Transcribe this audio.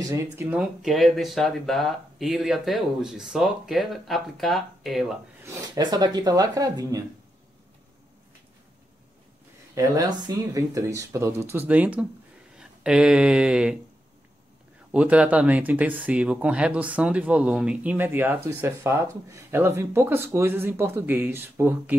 Gente que não quer deixar de dar ele até hoje, só quer aplicar ela. Essa daqui tá lacradinha. Ela é assim, vem três produtos dentro. O tratamento intensivo com redução de volume imediato, isso é fato. Ela vem poucas coisas em português, porque